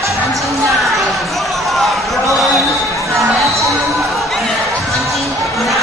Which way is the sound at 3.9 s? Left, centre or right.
Centre.